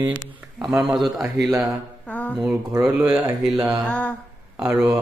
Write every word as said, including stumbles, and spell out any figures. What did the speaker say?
আমাৰ মাজত আহিলা, মোৰ ঘৰলৈ আহিলা আৰু।